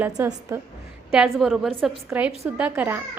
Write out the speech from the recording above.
असतं. त्याचबरोबर सबस्क्राईबसुद्धा करा.